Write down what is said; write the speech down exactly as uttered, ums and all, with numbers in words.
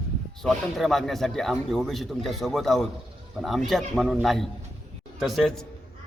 स्वातंत्र्य मागण्यासाठी आम्ही ओबीसी तुमच्यासोबत आहोत, पण आमच्यात म्हणून नाही. तसेच.